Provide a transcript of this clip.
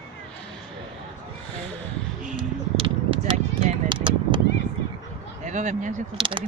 Τζάκι Κέννεντι. Εδώ δεν μοιάζει αυτό το παιδί.